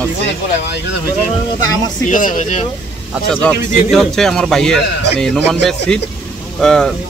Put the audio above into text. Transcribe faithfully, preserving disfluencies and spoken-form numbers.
আচ্ছা, সিট হচ্ছে আমার ভাইয়ের, মানে নোমান ভাইয়ের সিট।